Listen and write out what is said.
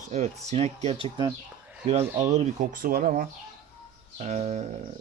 Evet, sinek gerçekten biraz ağır bir kokusu var ama.